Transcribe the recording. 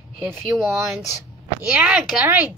If you want. Yeah, good idea.